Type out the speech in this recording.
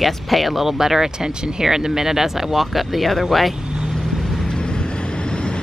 Guess pay a little better attention here in a minute as I walk up the other way.